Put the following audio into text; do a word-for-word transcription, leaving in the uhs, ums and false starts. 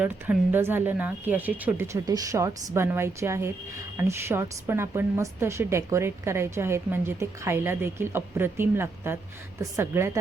थंड झालं ना की असे छोटे छोटे शॉट्स बनवायचे आहेत आणि शॉट्स पण आपण मस्त असे डेकोरेट करायचे आहेत, म्हणजे ते खायला देखील अप्रतिम लागतात. तर सगळ्यात.